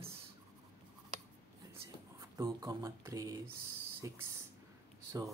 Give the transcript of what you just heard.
LCM of 2 comma 3 is 6. So